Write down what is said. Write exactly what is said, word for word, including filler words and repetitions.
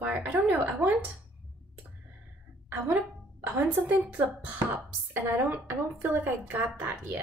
I don't know. I want, I want to, I want something that pops, and I don't, I don't feel like I got that yet.